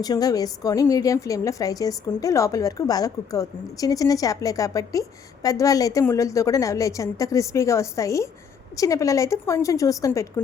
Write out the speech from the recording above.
కొంచెంగా వేసుకొని మీడియం ఫ్లేమ్లో ఫ్రై చేసుకుంటే లోపల వరకు బాగా కుక్ అవుతుంది. చిన్న చిన్న చేపలే కాబట్టి పెద్దవాళ్ళు అయితే ముళ్ళులతో కూడా నవలేయచ్చు, అంత క్రిస్పీగా వస్తాయి. చిన్నపిల్లలు అయితే కొంచెం చూసుకొని పెట్టుకుంటే.